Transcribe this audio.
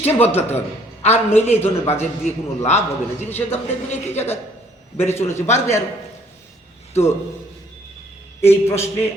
বদলাতে হবে, আর নইলে এই ধরনের বাজেট দিয়ে কোনো লাভ হবে না। জিনিসের দাম দেখবেন একই জায়গায় বেড়ে চলেছে, বাড়বে আরও। তো এই প্রশ্নে।